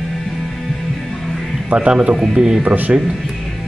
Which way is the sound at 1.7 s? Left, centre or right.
Right.